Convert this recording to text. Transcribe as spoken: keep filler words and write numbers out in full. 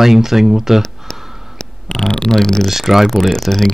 Main thing with the, I'm not even going to describe what it is. I think.